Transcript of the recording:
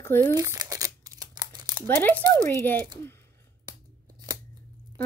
Clues, but I still read it.